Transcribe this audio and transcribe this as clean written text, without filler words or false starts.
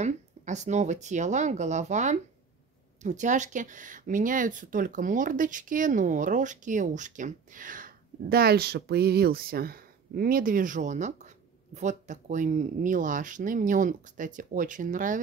Основа тела, голова, утяжки. Меняются только мордочки, но рожки и ушки. Дальше появился медвежонок. Вот такой милашный. Мне он, кстати, очень нравится.